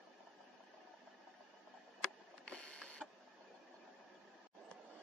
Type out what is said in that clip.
(no speech)